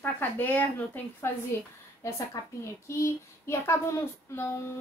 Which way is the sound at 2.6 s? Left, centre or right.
Left.